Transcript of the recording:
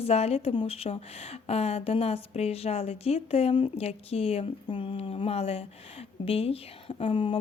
Залі, тому що до нас приїжджали діти, які мали бій.